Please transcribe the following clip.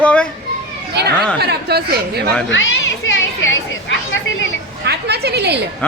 હવે. એના હાથ ખરાબ થશે. વાંધો નહીં. હાથમાં છે ની લઈ લે.